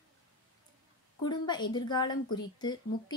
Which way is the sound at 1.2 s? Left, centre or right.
Centre.